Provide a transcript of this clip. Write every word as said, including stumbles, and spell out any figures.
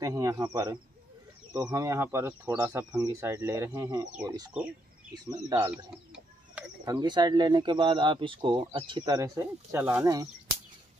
हैं यहाँ पर। तो हम यहाँ पर थोड़ा सा फंगिसाइड ले रहे हैं और इसको इसमें डाल रहे हैं। फंगिसाइड लेने के बाद आप इसको अच्छी तरह से चला लें।